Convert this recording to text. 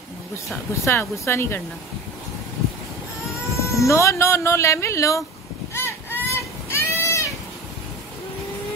गुस्सा गुस्सा गुस्सा नहीं करना। No no no Lemuel no.